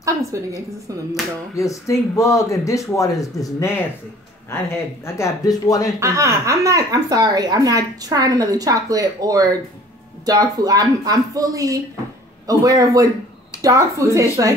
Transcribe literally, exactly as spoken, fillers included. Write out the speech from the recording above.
I'm gonna spit again because it's in the middle. Your stink bug and dishwater is, is nasty. I had, I got dishwater and stink Uh-uh. I'm not, I'm sorry. I'm not trying another chocolate or dog food. I'm, I'm fully aware of what dog food tastes like.